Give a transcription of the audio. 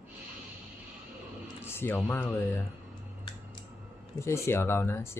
เสียวมากเลยอะ ไม่ใช่เสียวเรานะ